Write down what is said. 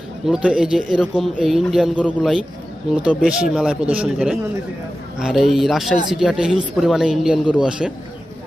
মূলত এই যে এরকম এই ইন্ডিয়ান গরুগুলাই মূলত বেশি মেলায় প্রদর্শন করে। আর এই রাজশাহী সিটি হাটে হিউজ পরিমাণে ইন্ডিয়ান গরু আসে।